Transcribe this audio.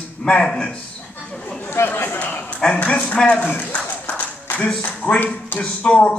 Madness. And this madness, this great historical